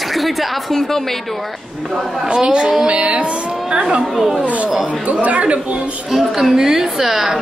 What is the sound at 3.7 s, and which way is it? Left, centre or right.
Music, right.